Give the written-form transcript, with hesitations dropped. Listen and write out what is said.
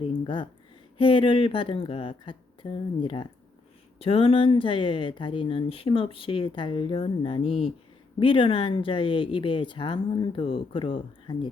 해를 받은가 같으니라. 저는 자의 다리는 힘없이 달렸나니 미련한 자의 입의 잠언도 그러하니라.